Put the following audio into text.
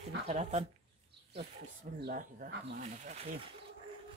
Bir taraftan. Dur, Bismillahirrahmanirrahim.